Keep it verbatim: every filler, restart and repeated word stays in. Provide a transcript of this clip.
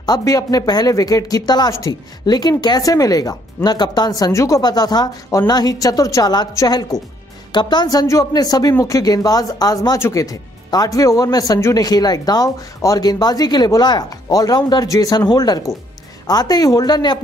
अब भी अपने पहले विकेट की तलाश थी, लेकिन कैसे मिलेगा, न कप्तान संजू को पता था और न ही चतुर चालाक चहल को। कप्तान संजू अपने सभी मुख्य गेंदबाज आजमा चुके थे। आठवें ओवर में संजू ने खेला एक दांव और गेंदबाजी के लिए बुलाया allrounder Jason holder को। आते ही होल्डर ने अपने